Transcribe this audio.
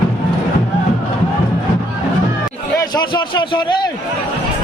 সর সর সর সর।